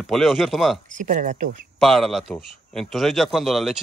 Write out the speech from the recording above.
Poleo, ¿cierto, ma? Sí, para la tos. Para la tos. Entonces ya cuando la leche